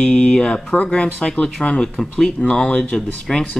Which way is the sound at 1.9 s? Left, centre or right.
Centre.